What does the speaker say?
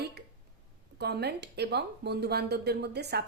Comment এবং বন্ধুবান্ধবদের মধ্যে।